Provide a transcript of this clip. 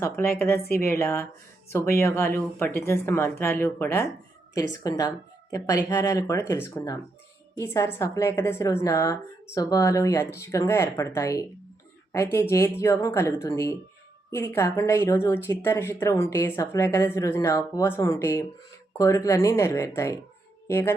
సఫల ఏకాదశి వేళ శుభయోగాలు, పఠించాల్సిన మంత్రాలు కూడా తెలుసుకుందాం. పరిహారాలు కూడా తెలుసుకుందాం. ఈసారి సఫల ఏకాదశి రోజున శుభాలు యాదృచ్ఛికంగా ఏర్పడతాయి. అయితే జయద్యోగం కలుగుతుంది. ఇది కాకుండా ఈరోజు చిత్త నక్షత్రం ఉంటే సఫల ఏకాదశి రోజున ఉపవాసం ఉంటే కోరికలన్నీ నెరవేరుతాయి.